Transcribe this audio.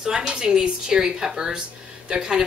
So I'm using these cherry peppers. They're kind of